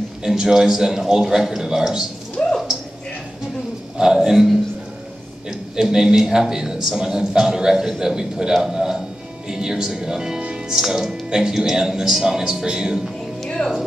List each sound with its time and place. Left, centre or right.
0.2 s a man's voice: centre
2.4 s a sound: centre
4.0 s a man's voice: centre
5.5 s a man's voice: centre
13.6 s speech: left